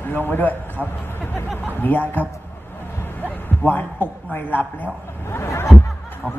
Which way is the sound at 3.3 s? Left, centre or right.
Left.